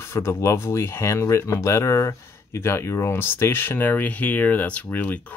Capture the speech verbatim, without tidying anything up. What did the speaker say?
For the lovely handwritten letter. You got your own stationery here. That's really cool.